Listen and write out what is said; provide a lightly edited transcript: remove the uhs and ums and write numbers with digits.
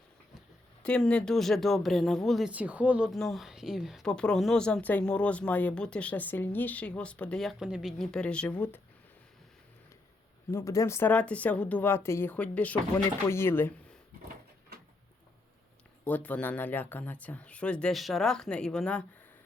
Тим не дуже добре. На вулиці холодно, і по прогнозам цей мороз має бути ще сильніший. Господи, як вони, бідні, переживуть. Ну, будемо старатися годувати їх, хоч би щоб вони поїли. От вона налякана ця. Щось десь шарахне, і вона.